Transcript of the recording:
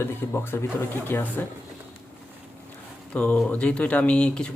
দেখি বক্সের ভিতরে কি কি আছে। তো যেহেতু এটা আমি কিছু